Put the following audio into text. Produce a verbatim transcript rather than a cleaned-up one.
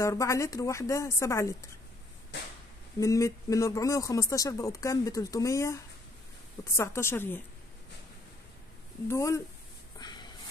أربعة لتر، واحدة سبعة لتر. من مت... من أربعمية وخمستاشر بقوا بكام؟ بتلتمية وتسعتاشر ريال. دول.